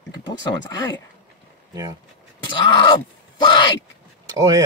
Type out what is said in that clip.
You could poke someone's eye out. Yeah. Oh, fuck! Oh, yeah.